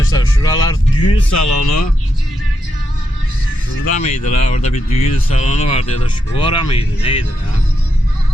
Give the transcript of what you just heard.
Arkadaşlar şuralar düğün salonu. Şurada mıydı la? Orada bir düğün salonu vardı ya da şu ora mıydı? Neydi la?